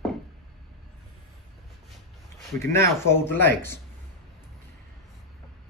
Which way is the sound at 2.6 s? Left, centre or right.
Centre.